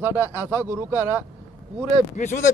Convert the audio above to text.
साढ़ा ऐसा गुरु घर ऐ, पूरे विश्व दे।